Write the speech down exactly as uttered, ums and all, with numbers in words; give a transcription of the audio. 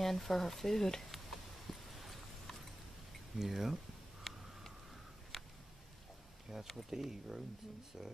In for her food. Yeah. That's what they eat, rodents and such.